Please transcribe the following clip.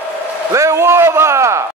Le uova!